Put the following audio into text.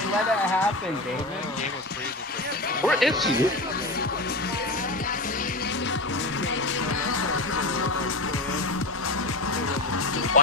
Let it happen, David. Game was freezing for a second. Where is he?